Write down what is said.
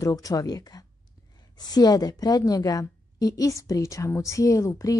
Čovjeka. Sjede pred njega i ispriča mu cijelu priču.